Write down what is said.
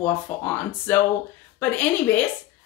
fa ons. So, but anyways,